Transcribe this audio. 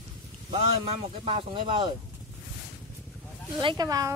Ba ơi, mang một cái bao xuống đây ba ơi. Lấy cái bao.